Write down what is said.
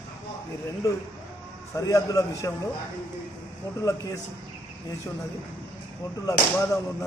ఈ రెండు సరిహద్దుల విషయంలో కోర్టుల కేసు వేసి ఉన్నది. కోర్టుల వివాదంలో.